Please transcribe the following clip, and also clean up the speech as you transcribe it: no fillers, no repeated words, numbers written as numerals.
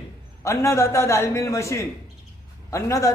Annadata dal mill machine, Annadata.